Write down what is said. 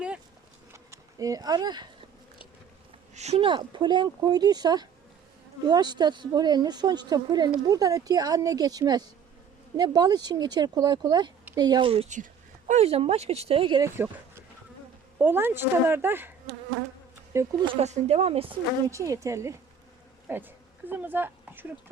Arı şuna polen koyduysa duvar çıtası polenini, son çıta polenini buradan öteye anne geçmez. Ne bal için geçer kolay kolay ne yavru için. O yüzden başka çıtaya gerek yok. Olan çıtalarda kuluçkasını devam etsin, bizim için yeterli. Evet. Kızımıza şurup.